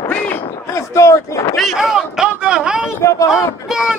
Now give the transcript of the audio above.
Read. Historically, Out of the house of bondage.